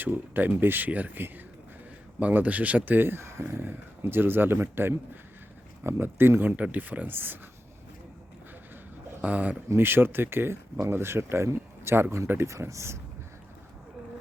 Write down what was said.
কিছু টাইম বেশি আর কি। বাংলাদেশের সাথে জেরুজালেমের টাইম আপনার 3 ঘন্টার ডিফারেন্স, আর মিশর থেকে বাংলাদেশের টাইম 4 ঘন্টা ডিফারেন্স।